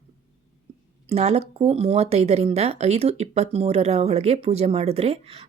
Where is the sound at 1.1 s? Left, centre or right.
Right.